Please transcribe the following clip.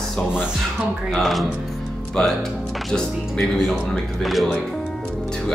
So much. So great. But just maybe we don't want to make the video like 2